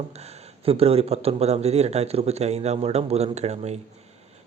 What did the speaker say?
பிப்ரவரி 19ஆம் தேதி 2025ஆம் வருடம் புதன்கிழமை.